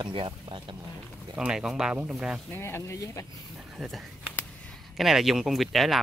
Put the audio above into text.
Gram, 300 Con này còn 300-400 gram. Anh lấy dép anh. Cái này là dùng con vịt để làm.